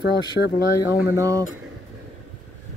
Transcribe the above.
Frost Chevrolet on and off.